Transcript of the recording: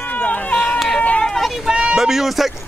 Baby, you was taking.